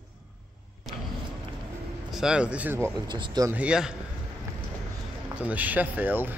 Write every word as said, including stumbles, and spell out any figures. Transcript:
So this is what we've just done here. Done the Sheffield.